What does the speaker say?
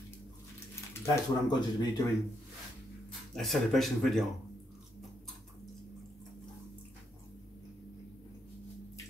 That's what I'm going to be doing, a celebration video.